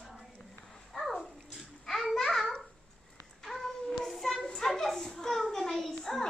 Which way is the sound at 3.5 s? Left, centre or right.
Centre.